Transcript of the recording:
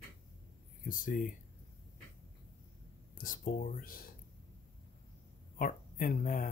You can see the spores are en masse.